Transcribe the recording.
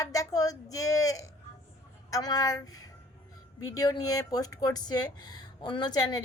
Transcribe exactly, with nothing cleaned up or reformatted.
আর দেখো যে আমার ভিডিও নিয়ে পোস্ট করছে অন্য চ্যানেল।